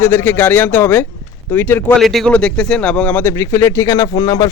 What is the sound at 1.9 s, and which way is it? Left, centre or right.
Speech, centre.